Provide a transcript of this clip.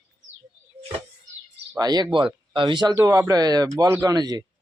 આ એક બોલ. વિશાલ, તું આપણે બોલ ગણજે.